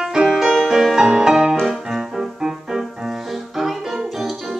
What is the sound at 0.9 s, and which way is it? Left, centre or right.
Music, centre.